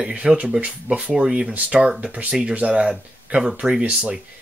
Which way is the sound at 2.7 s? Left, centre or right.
Centre.